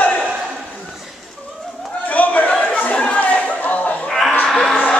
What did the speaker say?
Come here.